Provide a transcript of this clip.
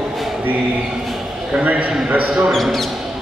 The convention restaurant.